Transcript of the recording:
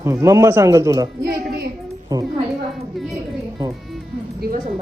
Mamma सांगल तुला. ये इकडे ये. ये इकडे ये. हं. दिवस.